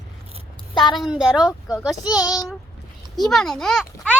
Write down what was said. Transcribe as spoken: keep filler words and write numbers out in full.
다른 데로 고고싱. 이번에는.